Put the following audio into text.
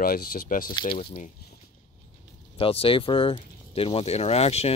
Realized it's just best to stay with me. Felt safer, didn't want the interaction.